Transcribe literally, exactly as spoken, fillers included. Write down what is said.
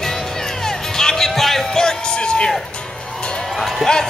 Occupy Forks is here. That's